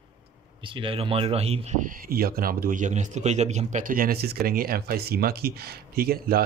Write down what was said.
बिस्मिल्लाहिर्रहमानिर्रहीम, इय्याका नअबुदु व इय्याका नस्तईन। तो अभी हम पैथोजेनेसिस करेंगे एम्फाइसीमा की, ठीक है। लास्ट।